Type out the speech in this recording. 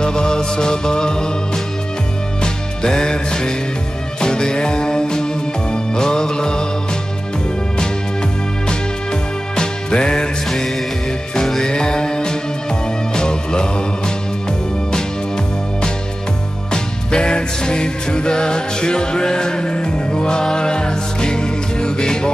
Of us above. Dance me to the end of love. Dance me to the end of love. Dance me to the children who are asking to be born.